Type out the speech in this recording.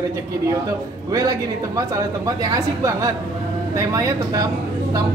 Rezeki di YouTube. Gue lagi di tempat, salah tempat yang asik banget. Temanya tetap.